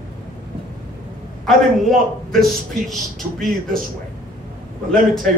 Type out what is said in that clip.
I didn't want this speech to be this way. But let me tell you.